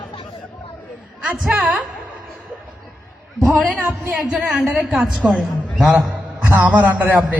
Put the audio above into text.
আচ্ছা, ধরেন আপনি একজনের আন্ডারে কাজ করেন। দাঁড়া, আমার আন্ডারে আপনি।